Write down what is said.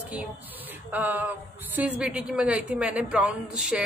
की Swiss beauty की मंगाई थी मैंने ब्राउन शेड।